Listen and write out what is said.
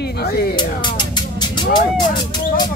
Dice.